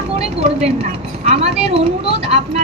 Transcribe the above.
করে করবেন না। আমাদের অনুরোধ আপনার।